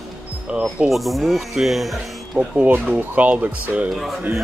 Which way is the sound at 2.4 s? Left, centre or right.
Centre.